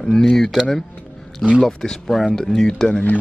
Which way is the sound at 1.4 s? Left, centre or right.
Centre.